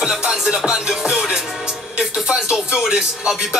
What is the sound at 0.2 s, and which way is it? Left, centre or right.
Music, centre.